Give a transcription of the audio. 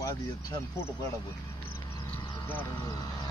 आधी एक छान फोटो काढा बरं. झाड.